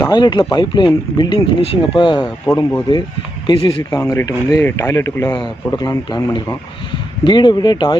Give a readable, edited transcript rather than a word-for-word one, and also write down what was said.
டாய்லெட்டில் pipe line building finishing அப்போ போடும்போது BCG concrete வந்து டாய்லெட்டுக்குள்ளே போட்டுக்கலாம்னு பிளான் பண்ணியிருக்கோம். வீடை விட.